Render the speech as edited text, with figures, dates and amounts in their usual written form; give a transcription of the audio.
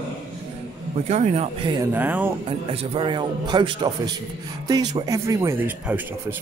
We're going up here now, and there's a very old post office. These were everywhere, these post office.